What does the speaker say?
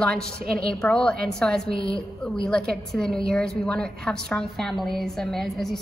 Launched in April, and so as we look at to the New Year's, we want to have strong families. As you